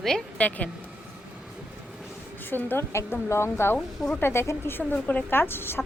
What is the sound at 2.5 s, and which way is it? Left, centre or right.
A woman's voice, left.